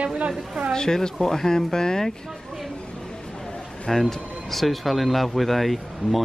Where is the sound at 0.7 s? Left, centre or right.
Centre.